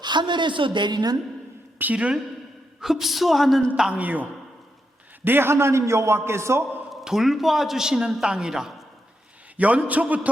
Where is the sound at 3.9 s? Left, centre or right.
Right.